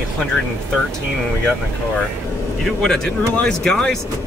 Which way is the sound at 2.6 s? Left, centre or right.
Centre.